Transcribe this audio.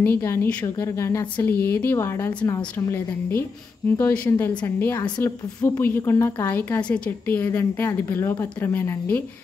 కానీ షుగర్ కానీ అసలు ఏది వాడాల్సిన అవసరం లేదండి. ఇంకో విషయం తెలుసండి, అసలు పువ్వు పుయ్యకుండా కాయ కాసే చెట్టు ఏదంటే అది బిల్వపత్రమేనండి.